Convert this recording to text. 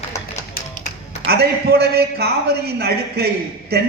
அதை போலவே காவிரியின் அழுக்கை தென்.